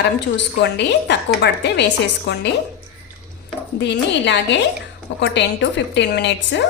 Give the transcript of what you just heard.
కారం చూసుకోండి, తక్కువ పడితే వేసేసుకోండి. దీన్ని ఇలాగే ఒక 10 to 15 minutes.